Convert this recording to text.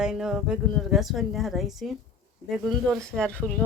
বেগুনের গাছ হারাইছি, বেগুন ধরছে আর ফুল।